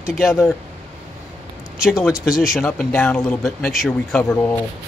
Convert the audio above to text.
Together, jiggle its position up and down a little bit, make sure we covered all